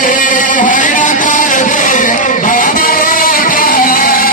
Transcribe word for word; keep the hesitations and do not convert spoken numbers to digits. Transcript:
होइन।